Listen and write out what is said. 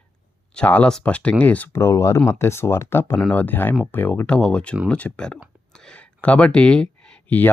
చాలా స్పష్టంగా యేసుప్రభుల వారు మత్తయి సువార్త 12వ అధ్యాయం 31వ వచనంలో చెప్పారు. కాబట్టి.